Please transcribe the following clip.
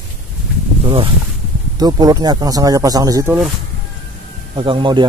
Tuh, Lur. Tuh pulutnya Akang sengaja pasang di situ, Lur. Akang mau dia.